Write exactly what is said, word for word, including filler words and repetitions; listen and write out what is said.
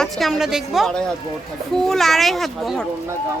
আজকে আমরা দেখব আড়াই হাত বহর থাকবে। ফুল আড়াই হাত বহর। ওড়না, গাউন।